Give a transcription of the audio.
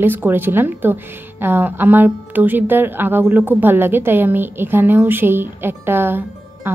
করেছিলাম। তো আমার তৌসিফদার আঁকাগুলো খুব ভালো লাগে, তাই আমি এখানেও সেই একটা।